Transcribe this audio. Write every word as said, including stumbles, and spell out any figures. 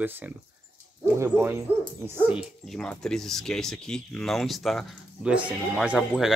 Adoecendo. O rebanho em si, de matrizes, que é esse aqui, não está adoecendo, mas a borregada.